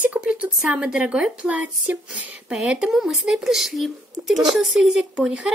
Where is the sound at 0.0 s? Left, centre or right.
Centre.